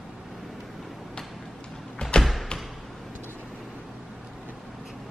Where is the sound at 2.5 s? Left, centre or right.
Centre.